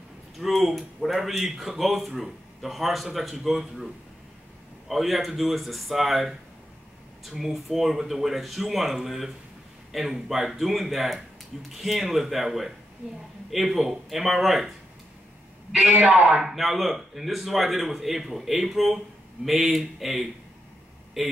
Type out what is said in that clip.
Through whatever you go through, the hard stuff that you go through, all you have to do is decide to move forward with the way that you want to live, and by doing that, you can live that way. Yeah. April, am I right? Dead on. Now look, and this is why I did it with April. April made a